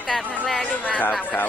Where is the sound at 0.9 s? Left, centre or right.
Left.